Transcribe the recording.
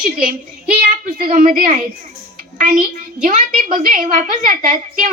शिकले हे या पुस्तकामध्ये आहेत. आणि जेव्हा ते बगळे वापस जातात तेव्हा.